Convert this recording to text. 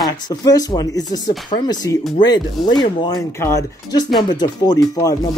Packs. The first one is the Supremacy Red Liam Ryan card, just numbered to 45, number